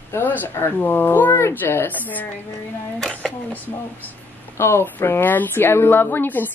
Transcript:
Those are gorgeous. Very, very nice. Holy smokes. Oh, fancy. I love when you can